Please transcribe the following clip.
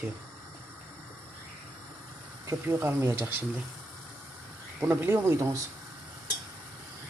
Köpüğü kalmayacak şimdi. Bunu biliyor muydunuz?